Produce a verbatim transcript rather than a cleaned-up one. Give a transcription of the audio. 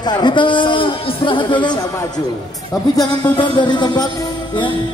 Kita istirahat dulu. Maju. Tapi jangan bubar dari tempat ya.